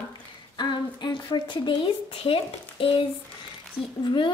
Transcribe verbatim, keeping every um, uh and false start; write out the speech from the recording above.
Um, and for today's tip is